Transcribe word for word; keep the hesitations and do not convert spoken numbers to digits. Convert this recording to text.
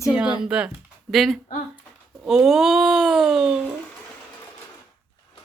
Yandı. Dene. Ah. Oo.